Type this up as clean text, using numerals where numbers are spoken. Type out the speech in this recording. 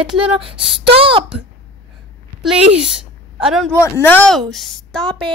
Stop! Please! I don't want, no! Stop it!